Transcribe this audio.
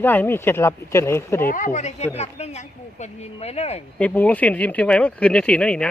ยายมีเคล็ดลับจังได๋คือได้ปลูก บ่ได้เคล็ดลับเป็นหยัง ปลูกเป็นหิมไว้เลย มีปลูกจั่งซี้ ถิ่มไว้มันขึ้นจั่งซี้นะนี่นะ